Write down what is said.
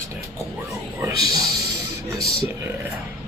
That quarter horse. Yes, sir.